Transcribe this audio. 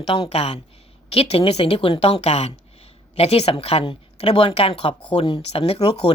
ต้องการ คิดถึงในสิ่งที่คุณต้องการ และที่สำคัญกระบวนการขอบคุณสำนึกรู้คุณ